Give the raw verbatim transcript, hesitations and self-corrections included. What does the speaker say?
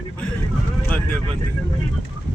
ಬಂದೆ ಬಂದೆ.